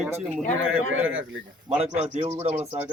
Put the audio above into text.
ముందుకు మనకు ఆ దేవుడు కూడా మన సహకరిస్తాడు.